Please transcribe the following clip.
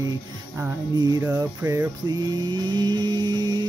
I need a prayer, please.